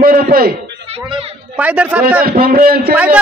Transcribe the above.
रुपये. पायदर सार्थक. ठोंबरे यांचे. पायदर.